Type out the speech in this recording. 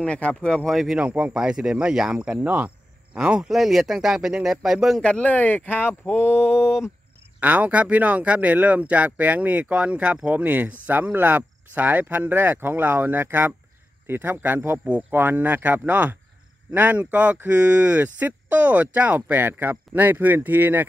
นะครับ เพื่อพ่อแม่พี่น้องป้องปายสิได้มายามกันเนาะ เอา รายละเอียดต่างๆ เป็นจั่งใดไปเบิ่งกันเลยครับผม เอาครับพี่น้องครับ นี่เริ่มจากแปลงนี้ก่อนครับผม นี่สำหรับสายพันธุ์แรกของเรานะครับ ที่ทำการเพาะปลูกก่อนนะครับเนาะ นั่นก็คือซิโต้เจ้าแปดครับ ในพื้นที่นะ